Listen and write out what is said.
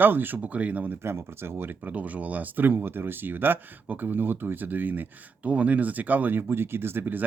Щоб Україна, вони прямо про це говорять, продовжувала стримувати Росію, да, поки вони готуються до війни, то вони не зацікавлені в будь-якій дестабілізації.